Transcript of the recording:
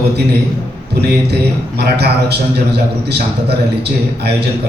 वतीने पुणे येथे मराठा आरक्षण जनजागृती शांतता रॅलीचे आयोजन.